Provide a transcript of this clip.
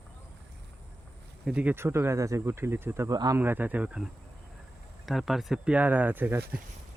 এদিকে ছোট গাছ আছে গুটি লিচু, তারপর আম গাছ আছে ওখানে, তার পাশে পেয়ারা আছে গাছে।